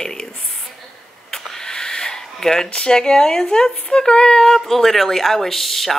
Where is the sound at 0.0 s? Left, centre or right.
Centre.